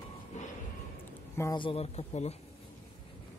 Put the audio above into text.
Mağazalar kapalı.